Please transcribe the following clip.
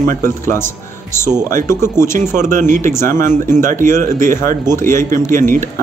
My 12th class. So I took a coaching for the NEET exam, and in that year they had both AIPMT and NEET.